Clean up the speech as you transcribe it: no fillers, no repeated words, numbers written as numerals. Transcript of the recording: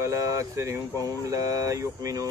على أكثرهم فهم لا يؤمنون.